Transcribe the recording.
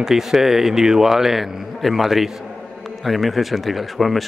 Que hice individual en Madrid, en el año 1962. Fue mi